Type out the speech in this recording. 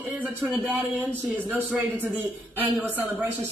Is a Trinidadian. She is no stranger to the annual celebration.